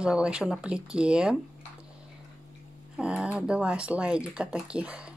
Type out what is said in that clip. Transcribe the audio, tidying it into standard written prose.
Еще на плите. Два слайдика таких.